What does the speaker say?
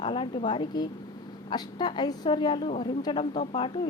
అలాంటి వారికి అష్ట ఐశ్వర్యాలు వరించడంతో పాటు.